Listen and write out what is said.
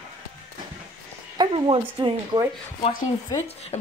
Everyone's doing great, watching vids and